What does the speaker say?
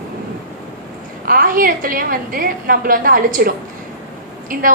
ஆகிரத்துலேயும் வந்து நம்மளை வந்து அழிச்சிடும். இந்த.